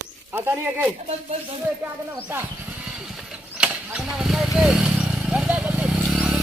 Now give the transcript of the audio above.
હતા નહીં કે. બસ બસ બસ, એક આગળના વત્તા, આગળના વત્તા એક. જલ્દી.